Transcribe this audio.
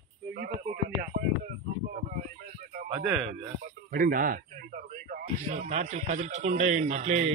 ఈ పక్క ఒకటి ఉంది. అదే అదే. పడిందా? టార్చ్ కదిలించకుండా వేయండి అట్లే.